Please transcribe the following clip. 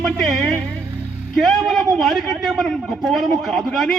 అంటే కేవలము వారికంటే మనం గొప్పవారము కాదు గాని.